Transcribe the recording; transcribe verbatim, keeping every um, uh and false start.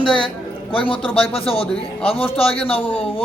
ಮುಂದೆ ಕೊಯಮತ್ತೂರು ಬೈಪಾಸೇ ಹೋದ್ವಿ. ಆಲ್ಮೋಸ್ಟ್ ಆಗಿ ನಾವು.